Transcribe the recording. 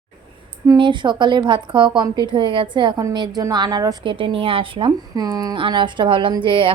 মেয়ের সকালের ভাত খাওয়া কমপ্লিট হয়ে গেছে। এখন মেয়ের জন্য আনারস কেটে নিয়ে আসলাম। আনারসটা ভাবলাম যে।